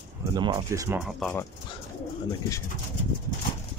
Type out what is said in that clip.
أنا ما اعرف ليش ما طارن. أنا كشن.